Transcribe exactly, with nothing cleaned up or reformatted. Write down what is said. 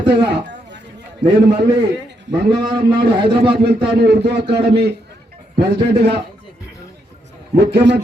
నేను మళ్ళీ మంగళవారం నాడు హైదరాబాద్ వెళ్తాను ఉర్దూ అకాడమీ ప్రెసిడెంట్ గా. ముఖ్యమంత్రి.